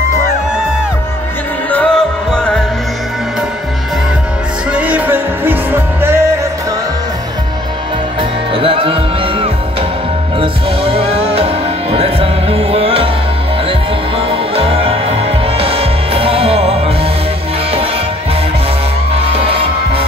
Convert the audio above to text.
You know what I mean. Sleep in peace when day is done. Well, that's what I mean. And it's a world, well, it's a new world, and it's a new world for me.